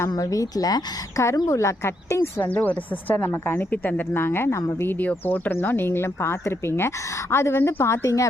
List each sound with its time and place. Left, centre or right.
0.0 s a woman's voice: left
1.5 s a woman's voice: left
2.4 s speech: left